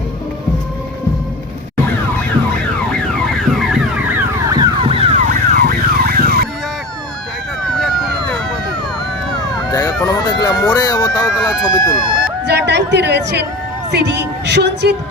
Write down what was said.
জায়গা কোনো মতে গেলে মরে যাবো, তাও গেলা ছবি তুলবো। যার দায়িত্বে রয়েছেন সিডি সঞ্জিত।